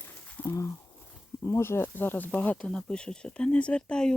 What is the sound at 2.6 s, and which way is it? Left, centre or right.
Speech, centre.